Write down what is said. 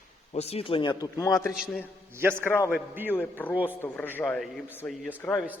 Освітлення тут матричне, яскраве, біле, просто вражає їм своєю яскравістю.